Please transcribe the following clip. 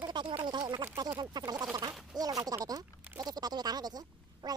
Packing वो तो नीचे है, मतलब पैकिंग सबसे बढ़िया पैकिंग करता है, ये लोग गलती कर देते हैं। देखिए इसकी पैकिंग बेकार है, देखिए पूरा।